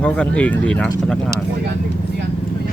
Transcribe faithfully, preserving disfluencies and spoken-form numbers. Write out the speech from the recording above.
เขากันเองดีนะพนักงาน